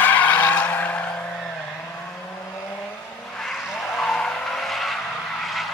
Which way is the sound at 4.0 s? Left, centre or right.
Centre.